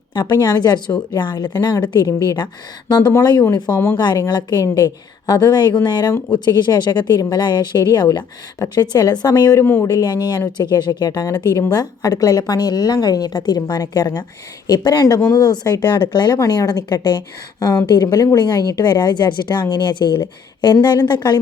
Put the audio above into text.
അപ്പം ഞാൻ വിചാരിച്ചു രാവിലെ തന്നെ അങ്ങോട്ട് തിരുമ്പിയിടാം. നന്ദുമോളെ യൂണിഫോമും കാര്യങ്ങളൊക്കെ ഉണ്ടേ, അത് വൈകുന്നേരം ഉച്ചയ്ക്ക് ശേഷമൊക്കെ തിരുമ്പലായാൽ ശരിയാവില്ല. പക്ഷേ ചില സമയം ഒരു മൂഡില്ലാഞ്ഞാൽ ഞാൻ ഉച്ചയ്ക്ക് ശേഷമൊക്കെ ആയിട്ട് അങ്ങനെ തിരുമ്പുക. അടുക്കളയിലെ പണിയെല്ലാം കഴിഞ്ഞിട്ടാണ് തിരുമ്പാനൊക്കെ ഇറങ്ങുക. ഇപ്പം 2-3 ദിവസമായിട്ട് അടുക്കളയിലെ പണി അവിടെ നിൽക്കട്ടെ, തിരുമ്പലും കുളിയും കഴിഞ്ഞിട്ട് വരാൻ വിചാരിച്ചിട്ട് അങ്ങനെയാണ് ചെയ്യൽ. എന്തായാലും തക്കാളി.